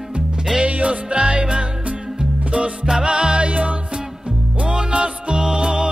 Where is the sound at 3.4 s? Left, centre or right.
Right.